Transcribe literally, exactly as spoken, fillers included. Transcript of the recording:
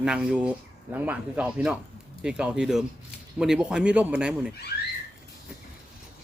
นั่งอยู่หลังบ้านคือเก่าพี่น้องที่เก่าที่เดิมมื้อนี้บ่ค่อยมีลมปานใดมื้อนี้